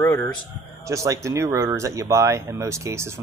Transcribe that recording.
Rotors, just like the new rotors that you buy in most cases from